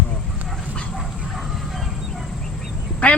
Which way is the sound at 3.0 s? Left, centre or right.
Left.